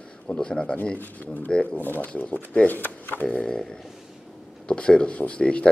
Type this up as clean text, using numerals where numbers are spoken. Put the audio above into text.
今度背中に自分で魚の足を取って、トップセールスをしていきたい。